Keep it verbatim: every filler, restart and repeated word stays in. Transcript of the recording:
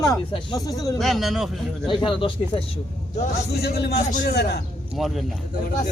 না না না, অফিসে। এইখানে দশ কেজি চারশো। মরবেন না।